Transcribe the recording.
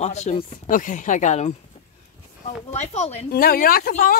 Wash them. Okay, I got them. Oh, will I fall in? No, you're not gonna fall.